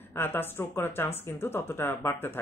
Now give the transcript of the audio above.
তার স্ট্রোক করার চান্স কিন্তু ততটা বাড়তে থাকে।